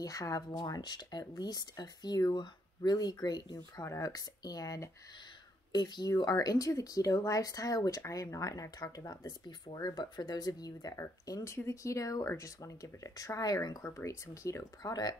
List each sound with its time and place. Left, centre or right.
0.0 s speech: left
0.5 s speech: left
3.8 s speech: left
5.7 s speech: left
13.9 s speech: left